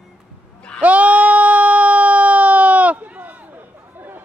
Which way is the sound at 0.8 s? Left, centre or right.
Right.